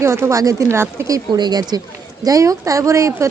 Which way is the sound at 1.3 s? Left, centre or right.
Right.